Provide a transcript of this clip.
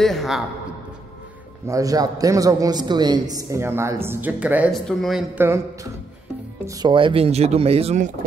Rápido. Nós já temos alguns clientes em análise de crédito, no entanto, só é vendido mesmo.